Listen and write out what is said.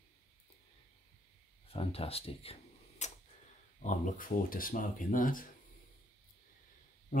Fantastic. I look forward to smoking that.